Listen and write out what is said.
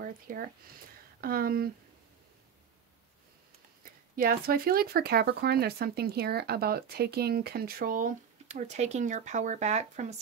Here. Yeah, so I feel like for Capricorn, there's something here about taking control or taking your power back from a